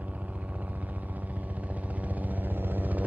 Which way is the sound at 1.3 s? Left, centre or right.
Right.